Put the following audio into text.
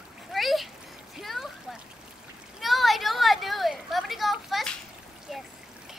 3, 2, 1. No, I don't want to do it. Want me to go first? Yes.